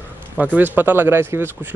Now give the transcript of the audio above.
बाकी बस पता लग रहा है इसकी वजह कुछ।